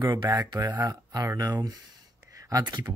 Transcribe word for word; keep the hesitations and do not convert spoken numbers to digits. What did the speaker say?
Grow back, but I, I don't know. I have to keep a